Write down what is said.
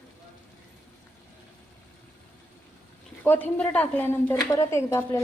कोथिंबीर टाकल्यानंतर परत एकदा आपल्याला.